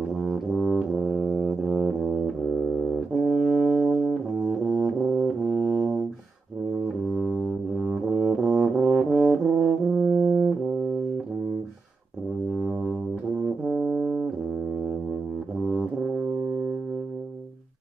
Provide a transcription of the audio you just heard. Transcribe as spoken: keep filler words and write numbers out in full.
(no speech)